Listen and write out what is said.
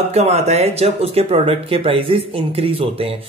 कमाता है जब उसके प्रोडक्ट के प्राइसेस इंक्रीज होते हैं।